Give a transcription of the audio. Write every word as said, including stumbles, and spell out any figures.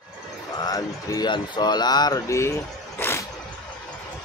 Antrian solar di.